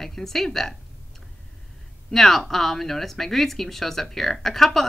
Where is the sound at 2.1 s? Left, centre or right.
Centre.